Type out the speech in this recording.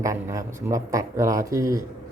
ดันนะครับสำหรับตัดเวลาที่